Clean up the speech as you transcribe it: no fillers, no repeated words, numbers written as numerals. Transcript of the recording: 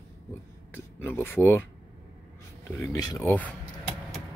Number 4, turn ignition off.